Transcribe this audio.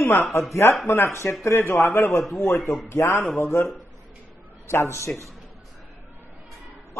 અધ્યાત્મના ક્ષેત્રે જો આગળ વધવું હોય તો જ્ઞાન વગર ચાલશે જ.